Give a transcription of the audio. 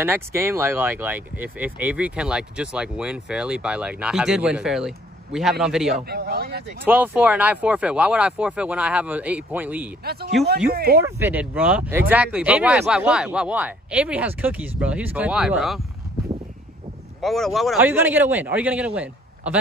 The next game, like if Avery can like just like win fairly by like not having. He did win fairly. We have it on video. 12-4 and I forfeit. Why would I forfeit when I have an 8-point lead? You forfeited, bro. Exactly. But why? Avery has cookies, bro. He was but why, bro? Why would I? Are you gonna get a win? Are you gonna get a win?